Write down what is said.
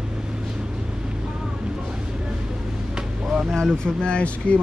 Boy, mi a look fi mi ice cream.